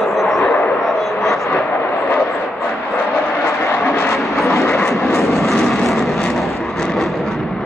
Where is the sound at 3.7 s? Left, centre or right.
Left.